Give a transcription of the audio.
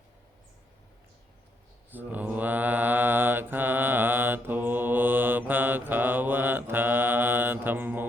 Svākkhāto bhagavatā dhammo.